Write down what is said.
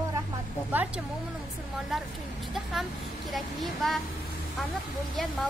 Rahmat. Bu barcha mo'min musulmonlar uchun juda ham kerakli va aniq bo'lgan.